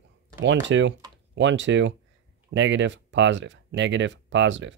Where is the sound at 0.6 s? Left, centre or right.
Right.